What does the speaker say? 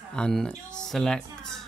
And select.